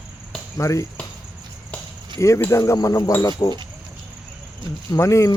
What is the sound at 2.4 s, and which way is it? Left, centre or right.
Speech, left.